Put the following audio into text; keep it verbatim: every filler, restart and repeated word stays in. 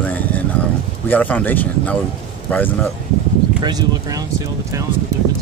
And, and um, we got a foundation. Now we're rising up. Is it crazy to look around and see all the talent, the different